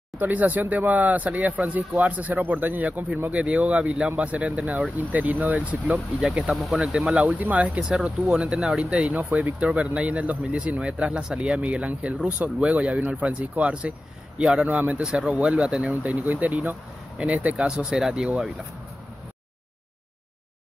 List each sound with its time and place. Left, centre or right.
0.2 s speech: right
6.2 s speech: centre
6.5 s speech: centre
6.8 s speech: centre
7.8 s speech: centre
14.7 s speech: right
17.6 s speech: centre